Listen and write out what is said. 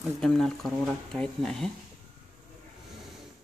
قدامنا القارورة بتاعتنا اهي.